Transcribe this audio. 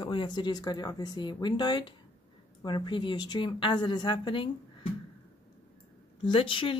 All you have to do is go to obviously windowed. You want to preview your stream as it is happening. Literally.